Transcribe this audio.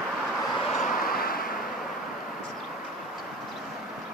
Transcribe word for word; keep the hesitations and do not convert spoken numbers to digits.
(no speech)